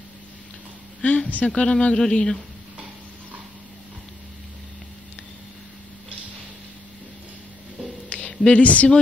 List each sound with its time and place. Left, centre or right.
1.0 s speech: left; by 2.4 s centre
8.5 s speech: left